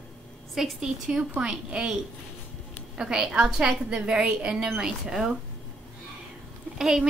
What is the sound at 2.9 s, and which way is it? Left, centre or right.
A woman's voice, centre.